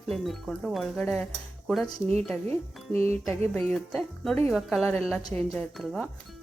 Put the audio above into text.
Flame ಇಟ್ಕೊಂಡ್ರೆ ಒಳಗಡೆ ಕೂಡ ನೀಟಾಗಿ ನೀಟಾಗಿ ಬೇಯುತ್ತೆ. ನೋಡಿ, ಇವಾಗ ಕಲರ್ ಎಲ್ಲ ಚೇಂಜ್ ಆಯ್ತಲ್ವ.